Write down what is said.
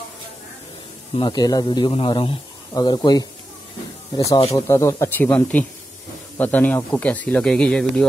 मैं अकेला वीडियो बना रहा हूँ, अगर कोई मेरे साथ होता तो अच्छी बनती। पता नहीं आपको कैसी लगेगी ये वीडियो।